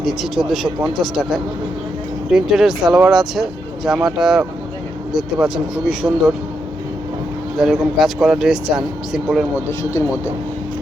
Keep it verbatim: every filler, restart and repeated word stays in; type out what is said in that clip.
দিচ্ছি চোদ্দোশো পঞ্চাশ টাকায়। প্রিন্টেডের সালোয়ার আছে, জামাটা দেখতে পাচ্ছেন খুবই সুন্দর। যারা এরকম কাজ করা ড্রেস চান সিম্পলের মধ্যে, সুতির মধ্যে।